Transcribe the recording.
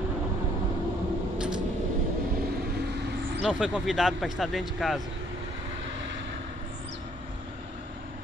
Não foi convidado para estar dentro de casa.